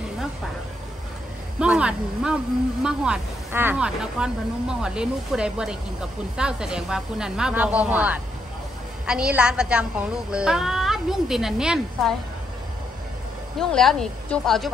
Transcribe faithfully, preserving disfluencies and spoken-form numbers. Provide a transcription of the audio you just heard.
นี่มาฝาก มาหอดมามาหอด อ่ะ มาหอดนครพนมมาหอดเรนูผู้ใดบ่ได้กินกับคุณเศร้าแสดงว่าผู้นั้นมา มาบ่ บ่หอด หอด อันนี้ร้านประจำของลูกเลย ป้าดยุ่งตีนั่นแน่น ใช่ ยุ่งแล้วนี่จุบเอาจุบ